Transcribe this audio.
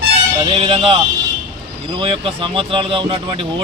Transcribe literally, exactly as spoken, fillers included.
అదేవిధంగా ఇరవై ఒక్క సంవత్సరాలుగా ఉన్నటువంటి.